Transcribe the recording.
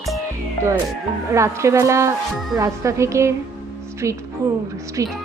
তো রাত্রেবেলা রাস্তা থেকে স্ট্রিট ফুড।